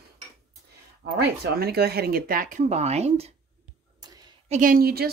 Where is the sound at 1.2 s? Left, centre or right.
Right.